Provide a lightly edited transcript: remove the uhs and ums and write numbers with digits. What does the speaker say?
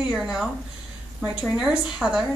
Year now. My trainer is Heather.